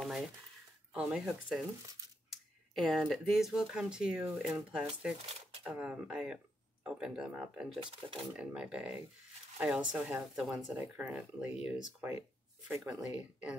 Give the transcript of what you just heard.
All my hooks in. And these will come to you in plastic. I opened them up and just put them in my bag. I also have the ones that I currently use quite frequently in